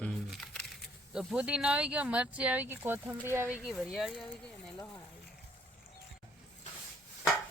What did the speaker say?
તો ફુદીનો આવી ગયો, મરચી આવી ગઈ, કોથમરી આવી ગઈ, વરિયાળી આવી ગઈ અને લસણ આવી ગયું.